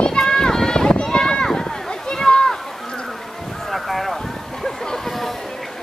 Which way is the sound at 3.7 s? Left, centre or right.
Centre.